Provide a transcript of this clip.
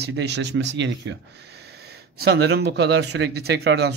Eşleşmesi gerekiyor. Sanırım bu kadar. Sürekli tekrardan.